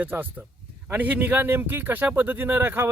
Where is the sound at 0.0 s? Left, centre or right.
Right.